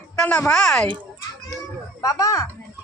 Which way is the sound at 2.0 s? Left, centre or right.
Left.